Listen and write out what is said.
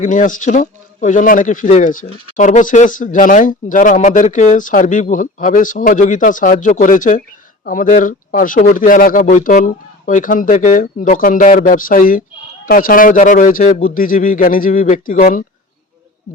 নিয়ে আসছিল, ওই জন্য অনেকে ফিরে গেছে। সর্বশেষ জানাই, যারা আমাদেরকে সার্বিকভাবে সহযোগিতা সাহায্য করেছে, আমাদের পার্শ্ববর্তী এলাকা বৈতল, ওইখান থেকে দোকানদার, ব্যবসায়ী, তাছাড়াও যারা রয়েছে বুদ্ধিজীবী, জ্ঞানীজীবী ব্যক্তিগণ।